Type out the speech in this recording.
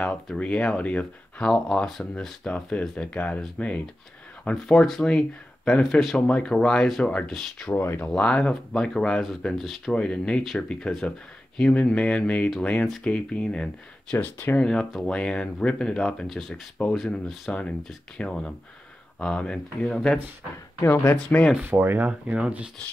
Out the reality of how awesome this stuff is that God has made. Unfortunately, beneficial mycorrhizae are destroyed. A lot of mycorrhizae has been destroyed in nature because of human man-made landscaping and just tearing up the land, ripping it up, and just exposing them to the sun and just killing them. And you know, that's man for you, just